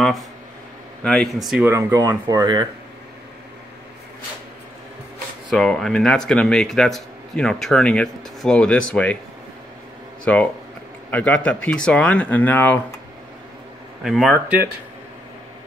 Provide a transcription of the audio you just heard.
Off. Now you can see what I'm going for here. So, I mean, that's gonna make, that's, you know, turning it to flow this way. So I got that piece on, and now I marked it.